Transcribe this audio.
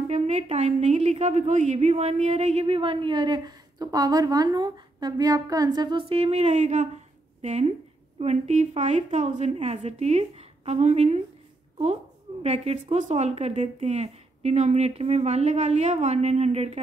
पे हमने टाइम नहीं लिखा because ये भी 1 ईयर है, ये भी 1 ईयर है, तो पावर 1 हो तब भी आपका आंसर तो सेम ही रहेगा। Then 25,000 as it is. अब हम इनको ब्रैकेट्स को सॉल्व कर देते हैं। डिनोमिनेटर में 1 लगा लिया, 1 एंड 100 का।